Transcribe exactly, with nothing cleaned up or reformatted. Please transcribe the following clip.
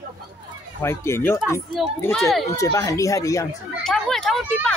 快点，又你那个嘴，你嘴巴很厉害的样子。他会，他会 B-box。